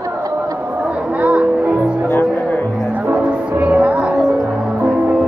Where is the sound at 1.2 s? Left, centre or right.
Right.